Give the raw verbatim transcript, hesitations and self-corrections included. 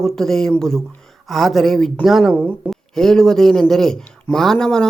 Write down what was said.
ಎಂಬುದು. ಆದರೆ ವಿಜ್ಞಾನವು ಹೇಳುವುದೇನೆಂದರೆ ಮಾನವನ.